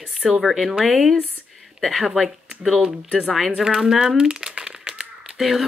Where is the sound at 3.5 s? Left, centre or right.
Right.